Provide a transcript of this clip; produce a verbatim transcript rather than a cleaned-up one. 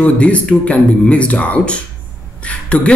These two can be mixed out to get.